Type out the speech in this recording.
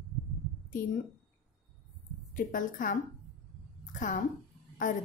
3 triple खांब, खांब, अर्धा.